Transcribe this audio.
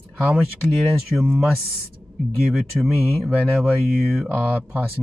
How much clearance you must give it to me whenever you are passing.